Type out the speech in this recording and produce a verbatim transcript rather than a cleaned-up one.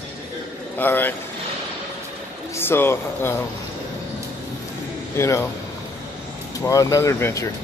All right. So, um, you know, tomorrow another adventure.